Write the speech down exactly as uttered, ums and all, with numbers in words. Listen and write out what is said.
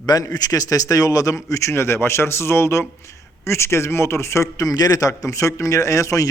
Ben üç kez teste yolladım. Üçünde de başarısız oldu. üç kez bir motoru söktüm, geri taktım, söktüm geri, en son.